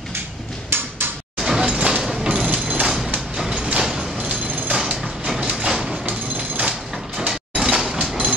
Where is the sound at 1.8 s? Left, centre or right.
Right.